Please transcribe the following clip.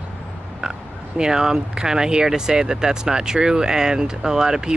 You know, I'm kind of here to say that that's not true, and a lot of people